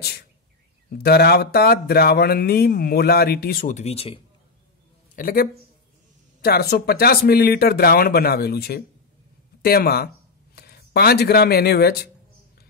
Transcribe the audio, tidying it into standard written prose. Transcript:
ધરાવતા દ્રાવણની મોલારિટી શોધવી છે. એટલે કે 450 મિલીલીટર દ્રાવણ બનાવેલું છે, તેમાં 5 ગ્રામ NaOH.